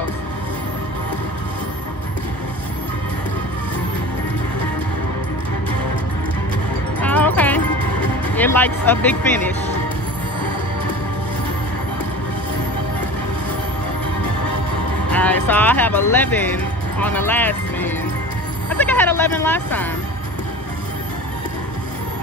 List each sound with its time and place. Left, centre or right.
7.0 s music: centre
8.4 s speech: centre
15.0 s speech: centre